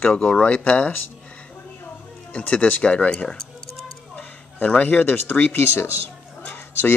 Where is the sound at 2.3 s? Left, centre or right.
Left.